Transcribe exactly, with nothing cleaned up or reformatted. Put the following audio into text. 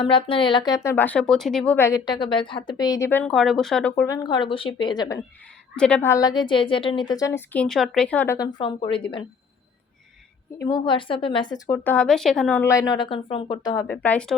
আমরা আপনার এলাকায় আপনার বাসায় পৌঁছে দিব। ব্যাগের টাকা ব্যাগ হাতে পেয়ে দিবেন। ঘরে বসে অর্ডার করবেন, ঘরে বসেই পেয়ে যাবেন। যেটা ভাল লাগে, যে যেটা নিতে চান স্ক্রিনশট রেখে অর্ডার কনফার্ম করে দিবেন। ইমো হোয়াটসঅ্যাপে মেসেজ করতে হবে, সেখানে online order confirm করতে হবে। প্রাইসটা।